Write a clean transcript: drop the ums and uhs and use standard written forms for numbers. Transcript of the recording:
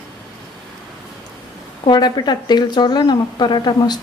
कोरड्या पिठात तेल चोरलं ना मग पराठा मस्त.